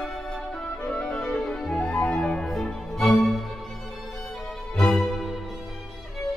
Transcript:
(no speech)